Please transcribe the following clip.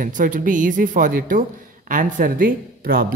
So it will be easy for you to answer the problem.